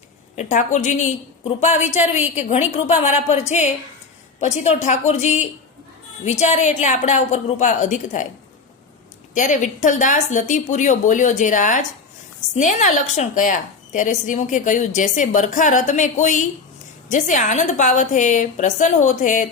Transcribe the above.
ઠાકોરજીની કૃપા વિચારવી કે ઘણી કૃપા મારા પર છે, પછી તો ઠાકોરજી વિચારે એટલે આપણા ઉપર કૃપા અધિક થાય. ત્યારે વિઠ્ઠલદાસ લતીપુરીઓ બોલ્યો, જે રાજ, સ્નેહના લક્ષણ કયા? ત્યારે શ્રીમુખે કહ્યું, જૈસે બરખા રત મેં કોઈ જૈસે આનંદ પાવત હે, પ્રસન્ન હોત હે.